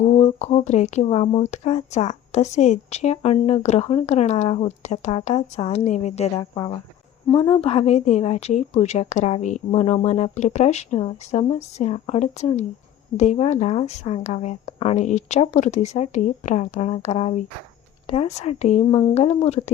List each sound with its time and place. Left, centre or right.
0.0 s speech: left